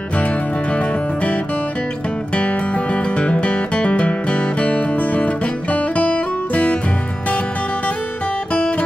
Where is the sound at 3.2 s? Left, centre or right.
Left.